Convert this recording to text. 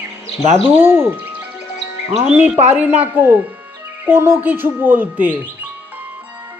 দাদু, আমি পারি না কো কোনো কিছু বলতে।